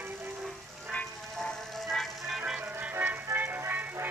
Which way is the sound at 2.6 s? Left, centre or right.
Right.